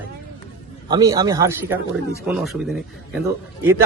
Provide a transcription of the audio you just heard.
আমি হার স্বীকার করে নিচ্ছি, কোনো অসুবিধা নেই, কিন্তু এটা।